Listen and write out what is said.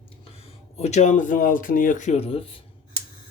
Ocağımızın altını yakıyoruz.